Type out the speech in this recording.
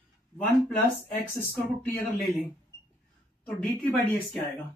1 plus x square को T अगर ले लें तो dt by dx क्या आएगा?